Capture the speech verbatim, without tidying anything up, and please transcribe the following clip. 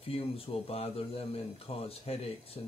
Fumes will bother them and cause headaches and